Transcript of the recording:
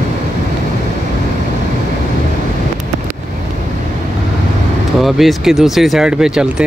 तो अभी इसकी दूसरी साइड पे चलते।